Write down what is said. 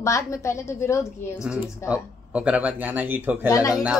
बाद में पहले तो विरोध किए उस चीज का। ओकरा बाद गाना हिट होखे लगल ना।